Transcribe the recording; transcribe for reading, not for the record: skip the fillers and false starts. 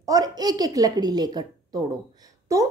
और एक एक लकड़ी लेकर तोड़ो। तो।